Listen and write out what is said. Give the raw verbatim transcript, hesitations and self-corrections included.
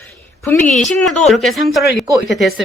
분명히 식물도 이렇게 상처를 입고 이렇게 됐습니다.